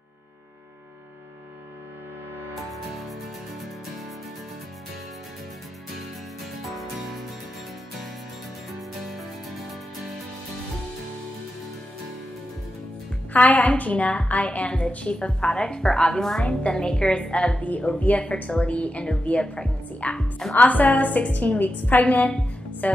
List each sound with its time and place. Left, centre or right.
2.7 s music: centre
6.4 s music: centre
9.0 s music: centre
13.3 s a woman's voice: left
15.1 s a woman's voice: left
17.6 s a woman's voice: left
22.0 s a woman's voice: left